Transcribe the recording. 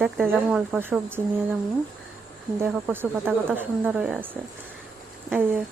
দেখতে যাবো, অল্প সবজি নিয়ে যাবো। দেখো কচু পাতা কত সুন্দর হয়ে আছে। এই যে।